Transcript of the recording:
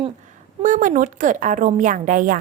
เมื่อมนุษย์เกิดอารมณ์อย่างใดอย่าง